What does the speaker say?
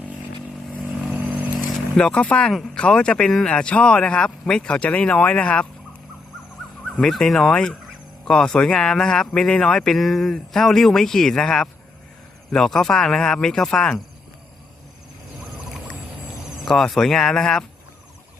ดอกข้าวฟ่างเขาจะเป็นช่อนะครับ เม็ดเขาจะน้อยๆนะครับ เม็ดน้อยๆก็สวยงามนะครับ เม็ดน้อยๆเป็นเท่าริ้วไม้ขีดนะครับ ดอกข้าวฟ่างนะครับ เม็ดข้าวฟ่าง ก็สวยงามนะครับ